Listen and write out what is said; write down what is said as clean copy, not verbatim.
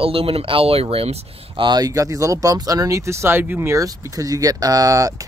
Aluminum alloy rims. You got these little bumps underneath the side view mirrors because you get